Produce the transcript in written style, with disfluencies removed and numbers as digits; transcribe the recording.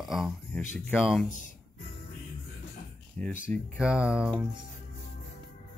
Uh-oh, here she comes. Here she comes.